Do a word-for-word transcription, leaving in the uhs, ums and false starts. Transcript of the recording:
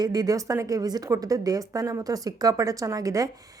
ಈ ದೇವಸ್ಥಾನಕ್ಕೆ ವಿಸಿಟ್ ಕೊಟ್ಟಿದ್ದು. ದೇವಸ್ಥಾನ ಮಾತ್ರ ಸಿಕ್ಕಾಪಟ್ಟೆ ಚೆನ್ನಾಗಿದೆ.